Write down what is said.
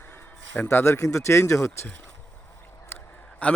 তাদের কিন্তু চেঞ্জ হচ্ছে। আমি।